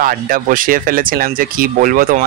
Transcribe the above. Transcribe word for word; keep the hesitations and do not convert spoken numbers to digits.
আড্ডা বসিয়ে ফেলেছিলাম যে কি বলবো তোমার।